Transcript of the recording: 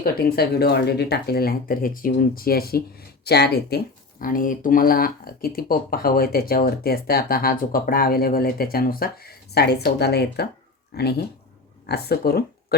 कटिंगचा video already टाकलेला आहे. तर ह्याची उंची अशी 4 येते आणि तुम्हाला किती पफ हवं आहे त्याच्यावरती असतं. आता हा जो कपडा अवेलेबल आहे त्याच्यानुसार 14.5ला येतं आणि हे असं करून.